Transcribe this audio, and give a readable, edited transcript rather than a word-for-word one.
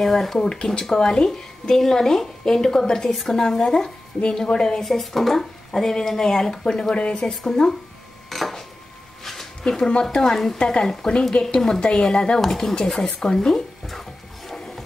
వరకు ఉడికించుకోవాలి. దీనిలోనే ఎండు కొబ్బరి తీసుకున్నాం కదా, దీన్ని కూడా వేసేసుకుందాం. అదేవిధంగా యాలక పొడిని కూడా వేసేసుకుందాం. ఇప్పుడు మొత్తం అంతా కలుపుకొని గట్టి ముద్ద అయ్యేలాగా ఉడికించేసేసుకోండి.